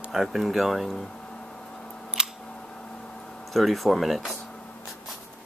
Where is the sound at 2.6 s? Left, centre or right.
Centre.